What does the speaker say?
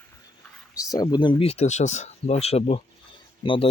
Все, будемо бігти зараз далі, бо треба.